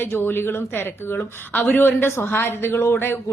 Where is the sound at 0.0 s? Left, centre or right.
Left.